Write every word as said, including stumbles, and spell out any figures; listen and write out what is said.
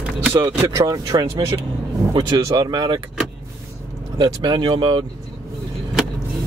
So Tiptronic transmission, which is automatic. That's manual mode.